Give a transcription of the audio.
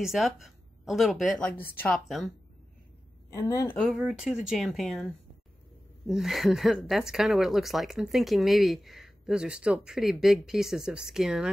These up a little bit, like just chop them. And then over to the jam pan. That's kind of what it looks like. I'm thinking maybe those are still pretty big pieces of skin.